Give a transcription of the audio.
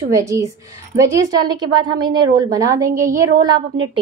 Veggies डालने के बाद हम इन्हें रोल बना देंगे। ये रोल आप अपने